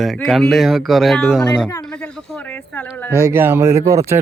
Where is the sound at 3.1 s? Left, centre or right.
Centre.